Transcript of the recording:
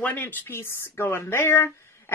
1-inch piece going there.